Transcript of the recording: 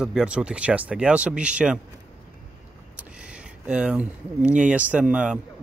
Odbiorcą tych ciastek. Ja osobiście nie jestem.